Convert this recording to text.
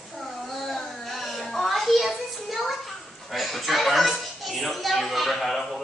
Oh, he has a snow hat. All right, put your arms. You remember how to hold